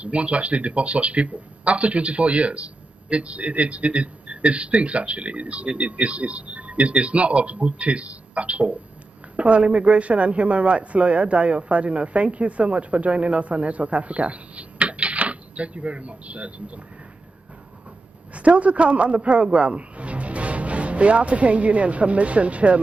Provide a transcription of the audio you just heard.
Want to actually deport such people after 24 years? It stinks, actually. It's not of good taste at all. Well, immigration and human rights lawyer Dayo Fadina, thank you so much for joining us on Network Africa. Thank you very much. Still to come on the program, the African Union Commission Chairman.